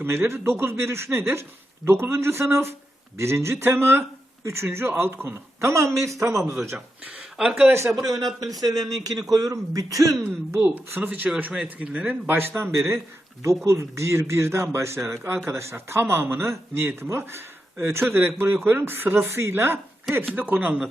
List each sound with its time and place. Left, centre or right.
0.0 s speech: right
6.5 s speech: right
6.7 s speech: centre
7.7 s speech: right
8.0 s speech: right
10.8 s speech: right
11.6 s speech: centre
12.3 s speech: right
13.7 s speech: right